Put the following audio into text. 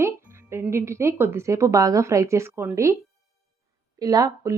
రెండింటిని కొద్దిసేపు బాగా ఫ్రై చేసుకోండి. ఇలా.